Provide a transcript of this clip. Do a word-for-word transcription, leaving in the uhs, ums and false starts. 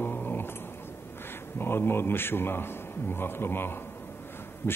מאוד מאוד משונה, אני מוכרח לומר.